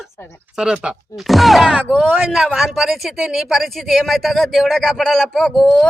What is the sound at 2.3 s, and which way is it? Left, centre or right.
Speech, centre.